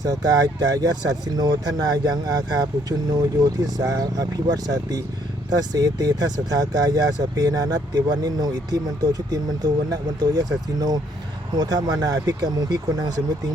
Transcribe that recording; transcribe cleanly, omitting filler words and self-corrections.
Kassakā ca yasassino, thanayaṃ āgā pajjunno yo disā abhivassati. Dasete dasadhā kāyā sabbe nānattavaṇṇino, iddhimanto jutimanto vaṇṇavanto yasassino, modamānā abhikkāmuṃ bhikkhūnaṃ samitiṃ